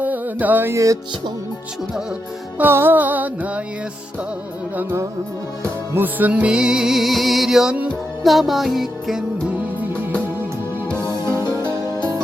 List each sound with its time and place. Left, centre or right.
0.0 s music: right
0.7 s music: right
2.6 s music: right
5.6 s music: right; by 9.2 s centre
11.3 s music: left